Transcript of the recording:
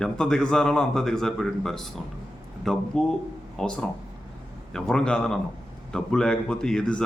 ఎంత దిగజారాలో అంత దిగజారిపోయే పరిస్థితి ఉంటుంది. డబ్బు అవసరం, ఎవరం కాదని అన్నాం. డబ్బు లేకపోతే ఏది.